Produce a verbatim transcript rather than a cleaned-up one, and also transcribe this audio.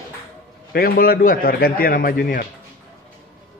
Pegang bola dua, Tor, gantian sama Junior.